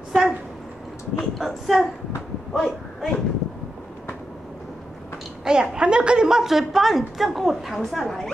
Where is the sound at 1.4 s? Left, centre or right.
Centre.